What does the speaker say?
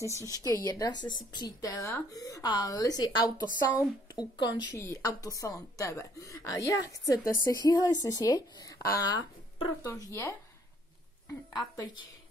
Ještě jedna se si přítela a Lizzy Autosalon ukončí Autosalon TV. A jak chcete si chvíli si a protože a teď.